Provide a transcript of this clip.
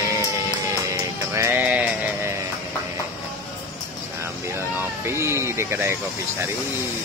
Keren. Sambil ngopi di kedai Kopi Sari.